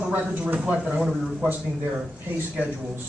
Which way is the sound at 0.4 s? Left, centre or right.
Right.